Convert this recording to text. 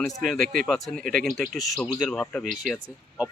স্ক্রিনে দেখতেই পাচ্ছেন এটা কিন্তু একটু সবুজের ভাবটা বেশি আছে।